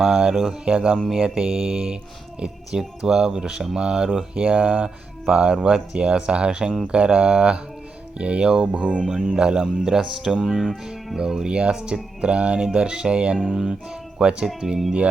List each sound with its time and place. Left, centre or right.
0.1 s speech: centre
1.5 s speech: centre; by 4.9 s right
5.2 s speech: right
9.0 s speech: right
11.4 s speech: right